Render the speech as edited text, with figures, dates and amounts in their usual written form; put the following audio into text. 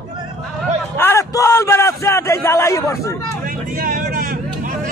আরে তোল বেড়াচ্ছে, এই জ্বালাই পড়ছে।